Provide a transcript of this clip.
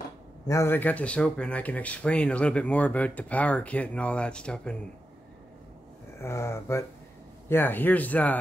Now that I got this open, I can explain a little bit more about the PowerKit and all that stuff. And but yeah, here's